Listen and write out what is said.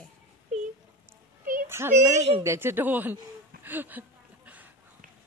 ทะลึ่งเดี๋ยวจะโดน